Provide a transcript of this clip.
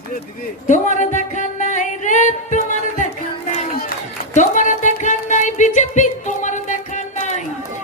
তোমার দেখা নাই রে, তোমার দেখা নাই, তোমার দেখা নাই বিজেপি, তোমার দেখা নাই।